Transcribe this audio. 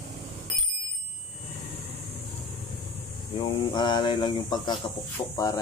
Yung alalay lang yung pagkakapukpok para